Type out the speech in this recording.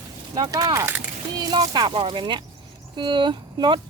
แล้วก็ที่ลอกกาบออกแบบเนี้ย คือลด